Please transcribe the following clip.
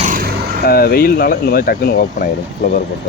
வெயில்னால இந்த மாதிரி டக்குன்னு ஓப்பன் ஆயிரும் ஃப்ளவர் பொறுத்த.